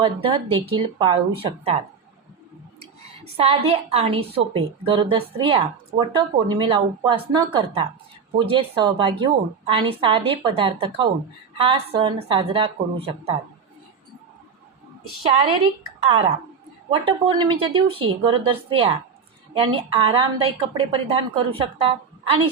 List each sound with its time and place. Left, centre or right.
0.0 s a woman's voice: centre
3.3 s a woman's voice: right
16.0 s a woman's voice: centre